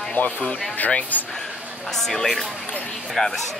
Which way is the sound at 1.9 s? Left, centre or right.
Centre.